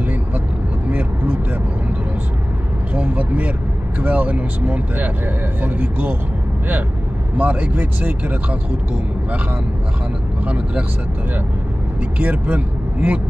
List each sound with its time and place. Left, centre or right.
0.8 s vehicle: right
2.9 s a sound: right
4.0 s speech: right
7.3 s speech: right
10.4 s speech: right
12.2 s a man's voice: right